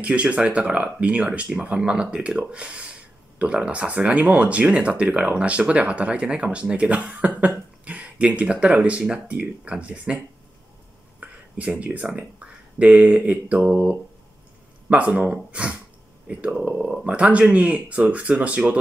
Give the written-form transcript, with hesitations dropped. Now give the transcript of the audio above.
吸収されたからリニューアルして今ファミマになってるけど、どうだろうな。さすがにもう10年経ってるから同じとこでは働いてないかもしれないけど、元気だったら嬉しいなっていう感じですね。2013年。で、まあまあ単純に、そう、普通の仕事。